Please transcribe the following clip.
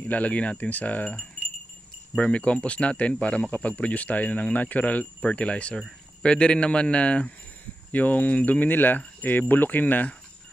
Ilalagay natin sa vermicompost natin para makapag-produce tayo ng natural fertilizer. Pwede rin naman na yung dumi nila eh bulukin na.